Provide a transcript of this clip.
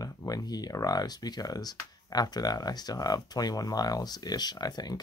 When he arrives, because after that I still have 21 miles-ish, I think.